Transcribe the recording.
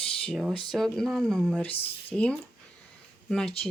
Ще ось одна, номер 7. Значить,